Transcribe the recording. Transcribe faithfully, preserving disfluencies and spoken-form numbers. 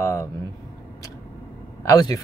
Um, I was before.